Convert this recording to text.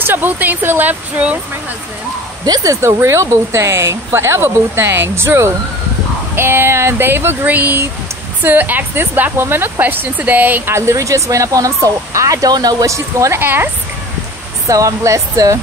Your boo thing to the left, Drew. It's my husband. This is the real boo thing, forever boo thing, Drew. And they've agreed to ask this black woman a question today. I literally just ran up on them, so I don't know what she's going to ask. So I'm blessed to.